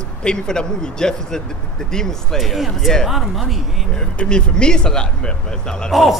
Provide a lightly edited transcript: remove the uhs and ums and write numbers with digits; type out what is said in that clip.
Pay me for that movie. Jeff is the Demon Slayer. Damn, it's a lot of money. I mean, for me, it's a lot, but it's not a lot of money.